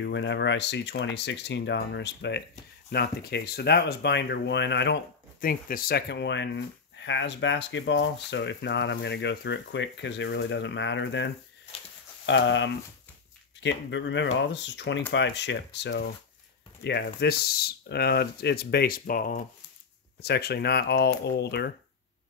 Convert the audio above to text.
Whenever I see 2016 Donruss, but not the case. So that was binder one. I don't think the second one has basketball, so if not, I'm going to go through it quick because it really doesn't matter then. But remember, all this is 25 shipped, so yeah, this it's baseball. It's actually not all older.